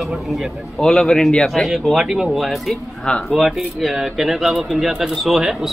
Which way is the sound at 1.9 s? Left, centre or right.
Centre.